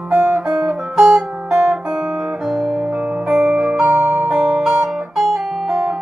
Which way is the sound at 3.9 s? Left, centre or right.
Right.